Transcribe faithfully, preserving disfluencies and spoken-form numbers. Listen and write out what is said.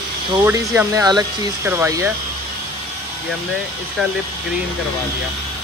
थोड़ी सी हमने अलग चीज़ करवाई है, ये हमने इसका लिप ग्रीन करवा दिया।